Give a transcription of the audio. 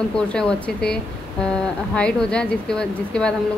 Portion है वो अच्छे से हाइड हो जाए, जिसके बाद हम लोग।